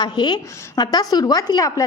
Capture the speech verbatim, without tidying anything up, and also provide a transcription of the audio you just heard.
आहे. आता सुरुवातीला आपल्याला.